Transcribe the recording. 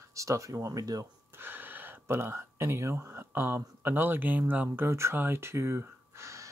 Stuff you want me to do. But anywho, another game that I'm going to try to